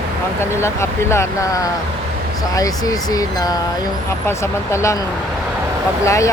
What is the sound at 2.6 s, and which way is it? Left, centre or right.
Speech, centre.